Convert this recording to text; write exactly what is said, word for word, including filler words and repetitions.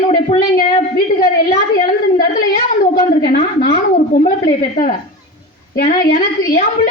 என்னுடைய பிள்ளைங்க, வீட்டுக்காரர் எல்லாத்தையும் இழந்து இந்த இடத்துல ஏன் வந்து உட்காந்துருக்கேன்னா, நானும் ஒரு பொம்பளை பிள்ளைய பெத்தவ. ஏன்னா எனக்கு என் பிள்ளை.